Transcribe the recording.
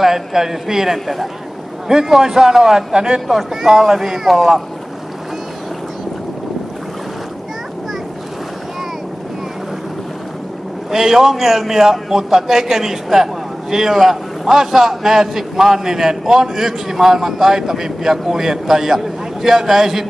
Hetkellä siis viidentenä. Nyt voin sanoa, että nyt on sitten Kalle Viipolla. Ei ongelmia, mutta tekemistä, sillä Masa Magic Manninen on yksi maailman taitavimpia kuljettajia. Sieltä ei sitten